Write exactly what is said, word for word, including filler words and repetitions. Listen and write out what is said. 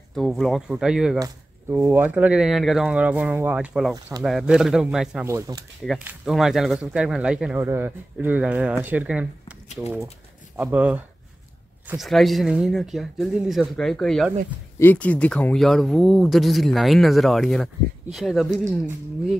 तो व्लॉग छोटा ही होएगा। तो आज का लगे एंड करता हूँ। अगर आपको आज व्लॉग पसंद आया, मैं इतना बोलता हूँ, ठीक है, तो हमारे चैनल को सब्सक्राइब करें, लाइक करें और वीडियो ज़्यादा शेयर करें। तो अब सब्सक्राइब जिसे नहीं ना किया, जल्दी जल्दी सब्सक्राइब करें। यार मैं एक चीज़ दिखाऊँ यार, वो उधर जैसी लाइन नज़र आ रही है ना, ये शायद अभी भी मुझे।